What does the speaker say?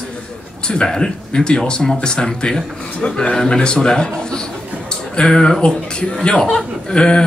Tyvärr, det är inte jag som har bestämt det, men det är så det är. Och ja.